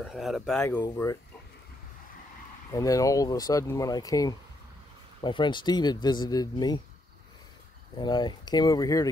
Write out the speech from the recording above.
I had a bag over it. And then all of a sudden when I came, my friend Steve had visited me, and I came over here to